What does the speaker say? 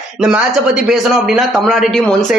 இந்த மேட்சை பத்தி பேசணும் அப்படின்னா தமிழ்நாடு டீம் ஒன்.